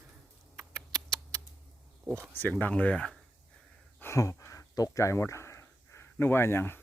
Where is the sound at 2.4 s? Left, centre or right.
Left.